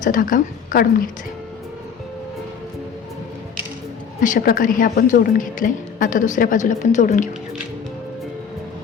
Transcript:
धागा काढून घ्यायचा आहे. अशा प्रकारे हे आपण जोडून घेतलंय. आता दुसऱ्या बाजूला पण जोडून घेऊया.